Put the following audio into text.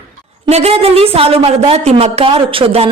ನಗರದಲ್ಲಿ ಸಾಲು ಮರದ ತಿಮ್ಮಕ್ಕ ವೃಕ್ಷೋದ್ಯಾನ.